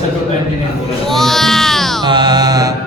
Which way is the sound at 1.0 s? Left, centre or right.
Centre.